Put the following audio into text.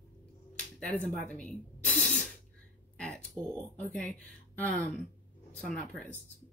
That doesn't bother me at all, okay? So I'm not pressed.